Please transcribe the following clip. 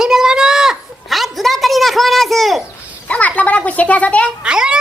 મેલવાનો, હાથ જુદા કરી નાખવાના છે. તમે આટલા બધા ગુસ્સે થયા છો તે? આયો.